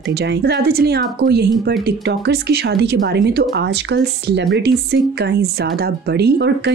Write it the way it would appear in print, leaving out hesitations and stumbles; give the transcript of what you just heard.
जाएं। बताते चलें आपको यहीं पर टिकटॉकर्स की शादी के बारे में, तो आजकल सेलिब्रिटीज से कहीं ज्यादा बड़ी और कहीं